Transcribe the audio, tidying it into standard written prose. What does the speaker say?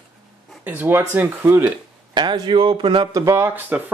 Is what's included. As you open up the box, the